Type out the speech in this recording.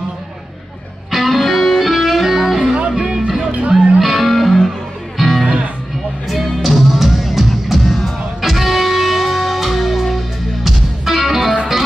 (no speech)